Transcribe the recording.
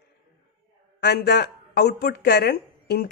and the output current